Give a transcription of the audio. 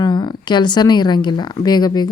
ಕೆಲಸನೇ ಇರೋಂಗಿಲ್ಲ, ಬೇಗ ಬೇಗ.